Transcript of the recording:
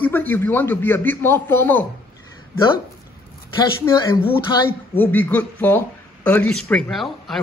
Even if you want to be a bit more formal, the cashmere and wool tie will be good for early spring. Well, I